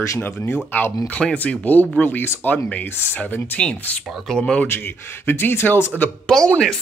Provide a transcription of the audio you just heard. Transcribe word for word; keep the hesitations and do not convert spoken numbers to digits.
Version of the new album, Clancy, will release on May seventeenth. Sparkle emoji. The details of the bonus